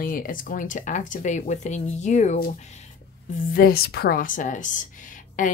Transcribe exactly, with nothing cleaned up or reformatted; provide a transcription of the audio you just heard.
It's going to activate within you this process.